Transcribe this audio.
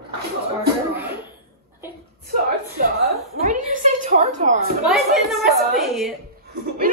Tartar. Tartar. Why did you say tartar? Why is it in the recipe? We